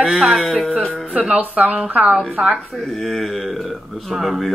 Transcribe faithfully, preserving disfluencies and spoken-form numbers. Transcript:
Toxic to, to no song called Toxic. Yeah, this one will be.